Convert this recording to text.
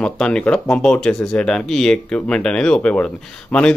మొత్తాన్ని కూడా pump out చేసేసేయడానికి ఈ ఎక్విప్మెంట్ అనేది ఉపయోగపడుతుంది. మనం.